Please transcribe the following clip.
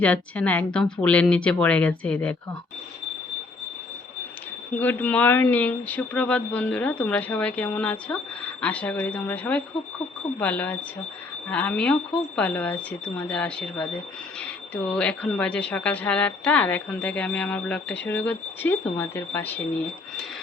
যাচ্ছে না, একদম ফুলের নিচে পড়ে গেছে, এই দেখো। গুড মর্নিং, সুপ্রভাত বন্ধুরা, তোমরা সবাই কেমন আছো? আশা করি তোমরা সবাই খুব খুব খুব ভালো আছো, আর আমিও খুব ভালো আছি তোমাদের আশীর্বাদে। তো এখন বাজে সকাল 8:30, আর এখন থেকে আমি আমার ব্লগটা শুরু করছি তোমাদের পাশে নিয়ে।